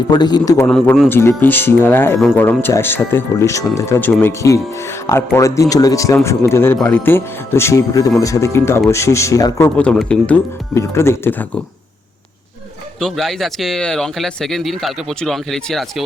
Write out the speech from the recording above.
এরপরে কিন্তু গরম গরম জিলিপি, সিঙ্গারা এবং গরম চায়ের সাথে হোলির সন্ধ্যাটা জমে ক্ষীর। আর পরের দিন চলে গেছিলাম সঙ্গীতাদের বাড়িতে, তো সেই ভিডিও তোমাদের সাথে কিন্তু অবশ্যই শেয়ার করবো, তোমরা কিন্তু ভিডিওটা দেখতে থাকো। তো গাইজ, আজকে রং খেলার সেকেন্ড দিন। কালকে প্রচুর রং খেলেছি আর আজকেও।